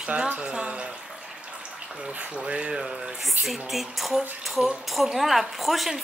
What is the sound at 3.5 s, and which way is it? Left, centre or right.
A woman's voice, centre.